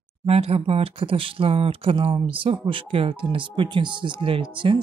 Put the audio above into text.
Merhaba arkadaşlar, kanalımıza hoş geldiniz. Bugün sizler için